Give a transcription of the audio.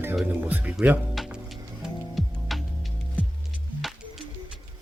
되어 있는 모습이고요.